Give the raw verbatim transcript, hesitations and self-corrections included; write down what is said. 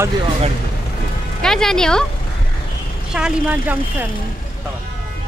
कहाँ जाने हो? शालीमार जङ्सन।